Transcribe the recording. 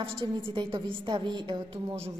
Návštevníci tejto výstavy tu môžu